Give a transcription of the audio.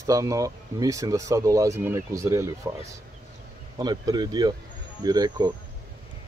Jednostavno, mislim da sad dolazimo u neku zreliju fazu. Onaj prvi dio bi rekao,